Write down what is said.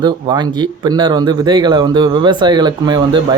வாங்கி பின்னர் வந்து விதைகளை வந்து விவசாயிகளுக்குமே வந்து.